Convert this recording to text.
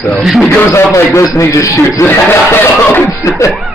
So he goes up like this and he just shoots it out.